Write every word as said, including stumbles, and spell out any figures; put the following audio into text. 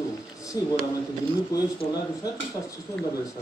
Σίγουρα με την τιμή που έχει το λάδι φέτος θα αυξηθούν τα περιστατικά.